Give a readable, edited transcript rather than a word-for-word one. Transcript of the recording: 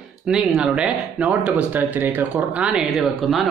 നിങ്ങളുടെ നോട്ട് പുസ്തകത്തിലേക്ക്, ഖുർആൻ എഴുതി വെക്കുന്ന.